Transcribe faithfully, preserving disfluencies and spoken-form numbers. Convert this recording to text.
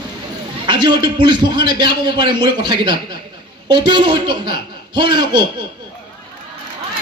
আজি হয়তো পুলিচ প্ৰশাসনে বেয়া পাব পাৰে মোৰ এই কথাকেইটাত, অতি সত্য কথা হয় নহয় কওক?